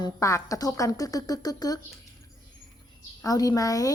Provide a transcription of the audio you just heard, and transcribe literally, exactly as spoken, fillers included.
ปากกระทบกันกึกกึกกึกกึกกึก เอาดีไหม